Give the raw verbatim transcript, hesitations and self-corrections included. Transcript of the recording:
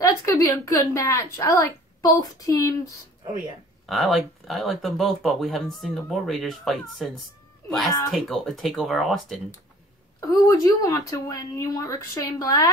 That's gonna be a good match. I like both teams. Oh, yeah. I like I like them both, but we haven't seen the War Raiders fight since last Yeah. take Takeover Austin. Who would you want to win? You want Ricochet and Black?